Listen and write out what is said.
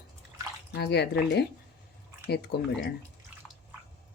ಹಾಗೆ ಅದರಲ್ಲೇ ಎತ್ಕೊಂಬಿಡೋಣ.